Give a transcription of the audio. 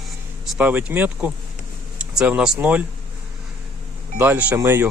Ставить метку. Це в нас 0. Далі ми його.